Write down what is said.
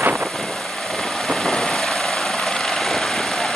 (no speech)